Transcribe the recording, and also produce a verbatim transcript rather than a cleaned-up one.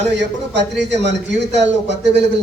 మనం ఎప్పుడు పత్రిజీ మన జీవితాల్లో కొత్త వెలుగులు.